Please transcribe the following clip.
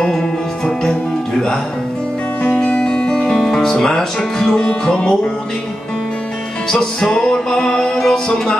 For den du er, som er så klok og modig, så sårbar og så nær.